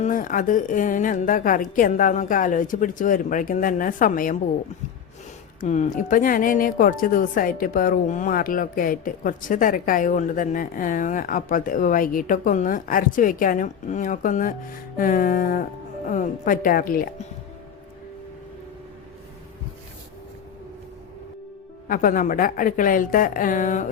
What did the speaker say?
അത് എന്താ കറിക്ക് എന്താണെന്നൊക്കെ ആലോചിച്ച് പിടിച്ച് വരുമ്പോഴേക്കും തന്നെ സമയം പോവും. ഇപ്പം ഞാൻ കുറച്ച് ദിവസമായിട്ട് ഇപ്പോൾ റൂം മാറലൊക്കെ ആയിട്ട് കുറച്ച് തിരക്കായതുകൊണ്ട് തന്നെ അപ്പോൾ വൈകിട്ടൊക്കെ ഒന്ന് അരച്ച് വെക്കാനും ഒക്കെ ഒന്ന് പറ്റാറില്ല. അപ്പോൾ നമ്മുടെ അടുക്കളയിലത്തെ